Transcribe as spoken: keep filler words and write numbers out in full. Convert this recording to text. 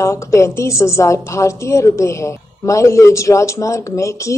लाख पैंतीस हजार भारतीय रुपए है। माइलेज राजमार्ग में की।